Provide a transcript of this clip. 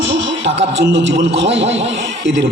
টাকার জন্য জীবন ক্ষয় এদের।